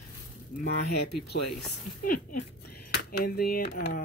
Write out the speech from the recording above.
My happy place. And then